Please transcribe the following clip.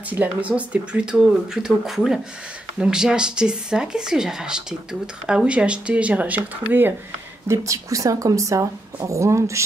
De la maison, c'était plutôt cool. Donc j'ai acheté ça. Qu'est-ce que j'avais acheté d'autre? Ah oui, j'ai retrouvé des petits coussins comme ça, ronds.